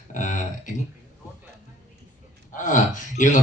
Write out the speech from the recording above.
இவங்க.